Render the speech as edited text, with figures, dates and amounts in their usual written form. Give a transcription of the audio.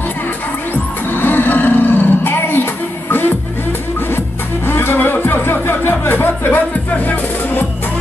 Idemo još, još, još, još, još, bacaj, bacaj sve.